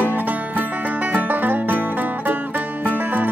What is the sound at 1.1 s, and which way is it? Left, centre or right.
Music, right.